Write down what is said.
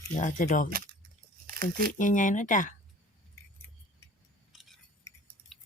เดี๋ยวเอาจะดอก เป็นที่ใหญ่ๆเนาะจ้ะ